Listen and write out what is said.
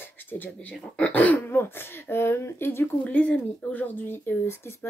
J'étais déjà BG avant. Bon, et du coup, les amis, aujourd'hui, ce qui se passe.